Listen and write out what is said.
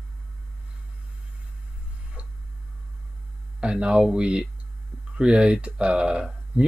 And now we create a new